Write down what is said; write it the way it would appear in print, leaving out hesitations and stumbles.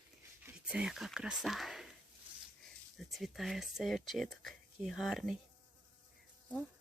Дивіться, яка краса. Зацвітає цей очиток, який гарний. О,